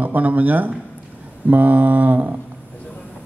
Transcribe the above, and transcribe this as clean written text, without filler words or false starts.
Apa namanya?